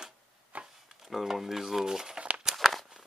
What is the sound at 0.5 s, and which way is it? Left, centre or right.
Chopping, right.